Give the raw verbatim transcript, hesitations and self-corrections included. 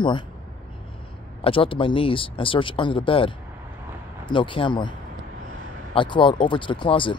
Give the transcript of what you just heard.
I dropped to my knees and searched under the bed. No camera. I crawled over to the closet.